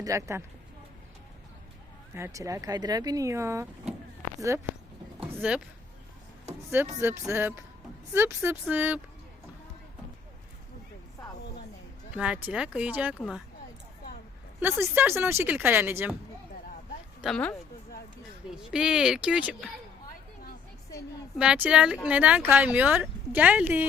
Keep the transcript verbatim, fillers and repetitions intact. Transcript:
Kaydıraktan. Mertçiler kaydırağa biniyor. Zıp, zıp, zıp, zıp, zıp, zıp, zıp, zıp. Mertçiler kayacak mı? Nasıl istersen o şekilde kay anneciğim. Tamam. Bir, iki, üç. Mertçiler neden kaymıyor? Geldi.